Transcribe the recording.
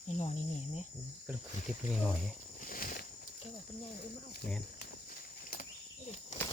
น้อยๆ นี่ๆ แม่ กำลังขึ้นเต็มเลยหน่อย แกบอกเป็นใหญ่ อุ้มเอา แม่น